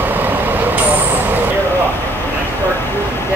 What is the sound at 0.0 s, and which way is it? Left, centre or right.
Vehicle, right.